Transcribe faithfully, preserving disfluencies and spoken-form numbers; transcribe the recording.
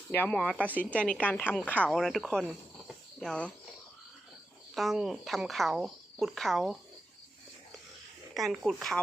เดี๋ยวหมอตัดสินใจในการทำเขานะทุกคน เดี๋ยว ต้องทำเขากุดเขา การกุดเขา